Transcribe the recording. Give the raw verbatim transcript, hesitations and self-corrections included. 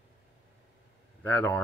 That arm.